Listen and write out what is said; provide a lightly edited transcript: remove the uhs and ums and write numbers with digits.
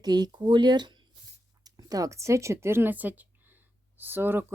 Такий колір. Так, це 1440.